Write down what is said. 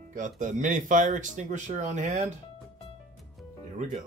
Got the mini fire extinguisher on hand. Here we go.